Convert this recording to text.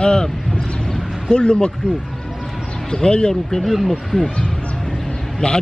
كله مكتوب، صغير وكبير مكتوب. لحد.